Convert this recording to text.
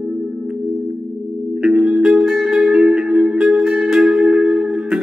(no speech)